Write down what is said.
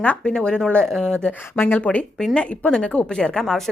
പിന്നെ ഒരു നുള്ള് ഇത് മഞ്ഞൾപ്പൊടി, പിന്നെ ഇപ്പോൾ നിങ്ങൾക്ക് ഉപ്പ് ചേർക്കാം. ആവശ്യം.